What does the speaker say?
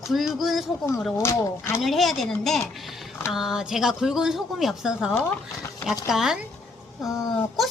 굵은 소금으로 간을 해야 되는데 제가 굵은 소금이 없어서 약간